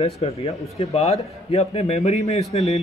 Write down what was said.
कर दिया। उसके बाद ये अपने मेमोरी में इसने ले।